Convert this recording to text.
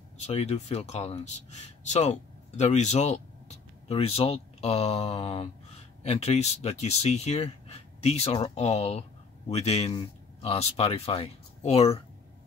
So you do Phil Collins. So the result entries that you see here, these are all within Spotify or